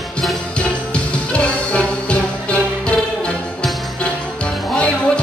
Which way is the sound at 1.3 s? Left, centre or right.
Centre.